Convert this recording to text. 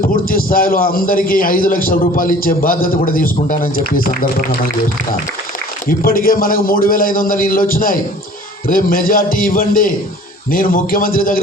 పూర్తి స్థాయిలో అందరికీ 5 లక్షల రూపాయలు ఇచ్చే బాధ్యత కూడా తీసుకుంటానని చెప్పి ఈ సందర్భంగా మనం చేస్తున్నాను. ఇప్పటికే మనకు 3,500 ఇళ్ళు వచ్చినాయి. రేపు మెజార్టీ ఇవ్వండి, నేను ముఖ్యమంత్రి దగ్గర.